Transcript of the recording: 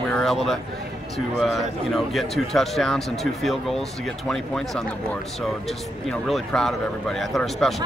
We were able to get 2 touchdowns and 2 field goals to get 20 points on the board. So just, really proud of everybody. I thought our special